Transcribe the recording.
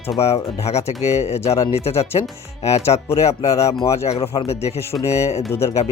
অথবা ঢাকা থেকে যারা নিতে চাচ্ছেন, চাঁদপুরে আপনারা মোয়াজ অ্যাগ্রো ফার্মে দেখে শুনে দুধের গাভী।